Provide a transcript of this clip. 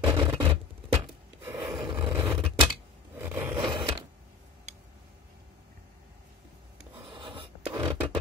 (no speech)